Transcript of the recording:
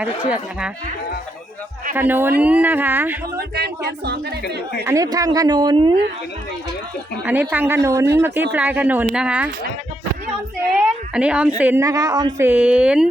ทุกเชือกนะคะ ขนุนนะคะ อันนี้พังขนุน อันนี้พังขนุน เมื่อกี้ปลายขนุนนะคะ อันนี้ออมสินนะคะ ออมสิน